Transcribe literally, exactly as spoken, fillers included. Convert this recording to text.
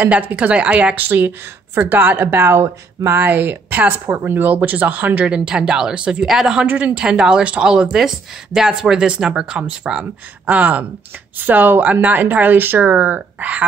And that's because I, I actually forgot about my passport renewal, which is a hundred and ten dollars. So if you add a hundred and ten dollars to all of this, that's where this number comes from. Um, so I'm not entirely sure how.